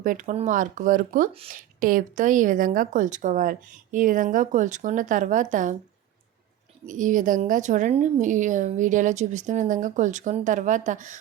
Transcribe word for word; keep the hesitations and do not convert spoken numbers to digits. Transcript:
పెట్టుకున్న మార్క్ వరకు టేప్తో ఈ విధంగా కొలుచుకోవాలి. ఈ విధంగా కొలుచుకున్న తర్వాత ఈ విధంగా చూడండి, వీడియోలో చూపిస్తున్న విధంగా కొలుచుకున్న తర్వాత.